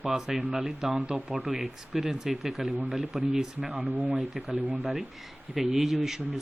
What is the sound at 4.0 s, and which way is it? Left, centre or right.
Speech, right.